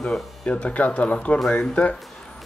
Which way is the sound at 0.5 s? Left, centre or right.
Left.